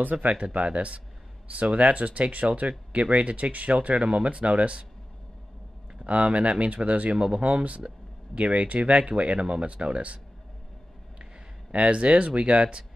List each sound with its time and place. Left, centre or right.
0.1 s speech: right
2.0 s speech: right
2.3 s speech: right
6.0 s speech: right
7.2 s speech: right
7.4 s speech: right
11.7 s speech: right